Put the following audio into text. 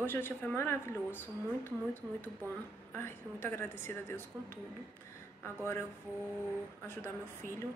Hoje o dia foi maravilhoso, muito, muito, muito bom. Ai, muito agradecida a Deus com tudo. Agora eu vou ajudar meu filho.